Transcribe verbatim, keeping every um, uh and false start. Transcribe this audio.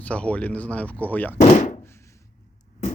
Голі, не знаю, в кого як.